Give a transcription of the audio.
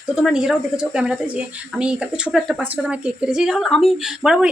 তো তোমরা নিজেরাও দেখেছো ক্যামেরাতে যে আমি কালকে ছোটো একটা 5 টাকা দামের কেক কেটেছি। কারণ আমি বরাবরই।